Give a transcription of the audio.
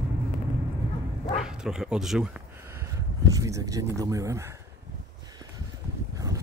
Trochę odżył. Już widzę, gdzie nie domyłem. Ale